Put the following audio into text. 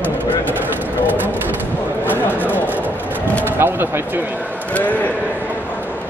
나보다 잘 찍으면. 그래.